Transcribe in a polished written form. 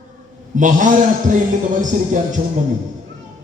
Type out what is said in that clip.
മഹാരാഷ്ട്രയിൽ നിന്ന് മത്സരിക്കാൻ ക്ഷണം വന്നു.